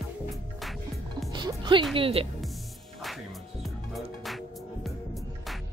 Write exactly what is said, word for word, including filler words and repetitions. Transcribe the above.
What are you gonna do? I'll take him out to his room, a little bit.